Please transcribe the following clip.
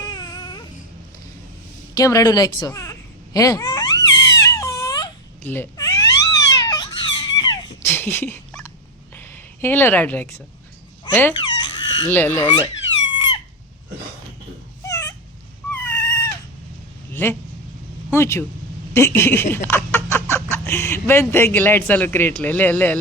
કેમ રાડું નાખશો? હે, લે, હેલો, રાડ રાખશો? હે, લે લે લે લે, હું છું? બંધ થઈ ગઈ લાઈટ ચાલુ કરી એટલે. લે લે.